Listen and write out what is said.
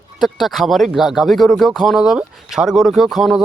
প্রত্যেকটা খাবারই গাভী গরুকেও খাওয়ানো যাবে, ষাঁড় গরুকেও খাওয়ানো যাবে।